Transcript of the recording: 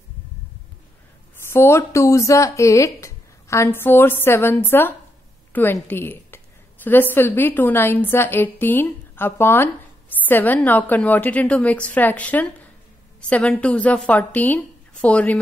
4 2s are 8 and 4 7s are 28. So this will be 2 9s are 18 upon 7. Now convert it into mixed fraction. 7 2s are 14, 4 remain.